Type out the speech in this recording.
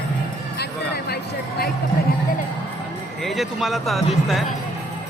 White shirt, white कपडे घातलेले. हे जे तुम्हाला दिसत आहे.